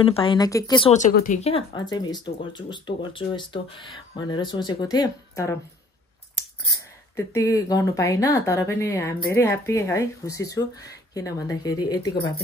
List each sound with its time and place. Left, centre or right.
0.0 s speech: centre
7.2 s speech: centre